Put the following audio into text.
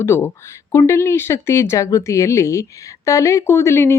ಕುಂಡಲಿನಿ ಶಕ್ತಿ ಜಾಗೃತಿಯಲ್ಲಿ ತಲೆ ಕೂದಲಿನಿಂದ.